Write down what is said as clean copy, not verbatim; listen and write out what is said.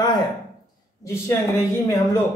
है, जिसे अंग्रेजी में हम लोग।